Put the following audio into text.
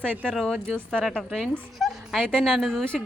అయితే రోజు చూస్తారట ఫ్రెండ్స్. అయితే నన్ను చూసి.